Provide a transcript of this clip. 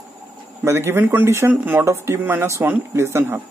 By the given condition, mod of t minus 1 less than half.